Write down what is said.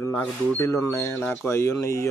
నాకు డ్యూటీలు ఉన్నాయి, నాకు అవి ఉన్నాయి ఇవి.